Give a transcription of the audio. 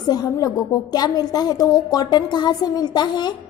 से हम लोगों को क्या मिलता है? तो वो कॉटन कहाँ से मिलता है?